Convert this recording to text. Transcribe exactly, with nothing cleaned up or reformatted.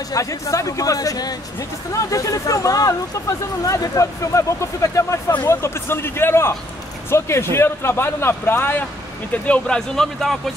A gente sabe que você... A gente, não, deixa ele filmar, não tô fazendo nada, ele pode filmar, é bom que eu fico até mais famoso, tô precisando de dinheiro, ó. Sou queijeiro, trabalho na praia, entendeu? O Brasil não me dá uma condição.